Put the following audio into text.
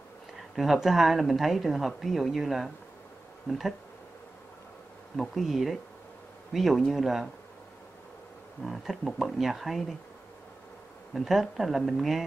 Trường hợp thứ hai là mình thấy trường hợp ví dụ như là mình thích một cái gì đấy, ví dụ như là thích một bản nhạc hay đi, mình thích là mình nghe.